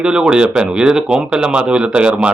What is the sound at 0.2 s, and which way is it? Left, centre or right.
Speech, centre.